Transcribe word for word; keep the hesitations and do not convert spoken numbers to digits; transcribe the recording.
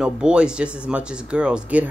Know, boys just as much as girls get